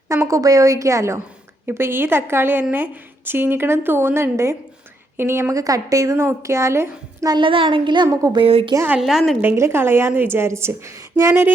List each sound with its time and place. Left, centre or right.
0.3 s a woman's voice: right
1.6 s a woman's voice: right
5.5 s a woman's voice: right
6.1 s a woman's voice: right
7.9 s speech: right
9.0 s a woman's voice: centre
9.6 s a woman's voice: right